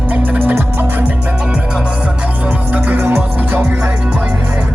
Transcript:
Ne kadar sert vursanız da kırılmaz bu cam yürek. Aynı.